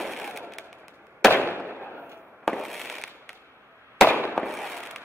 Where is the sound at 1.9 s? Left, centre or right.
Right.